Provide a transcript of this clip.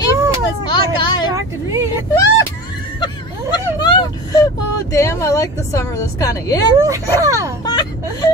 From this hot guy. Distracted me. Oh, damn, I like the summer this kind of year.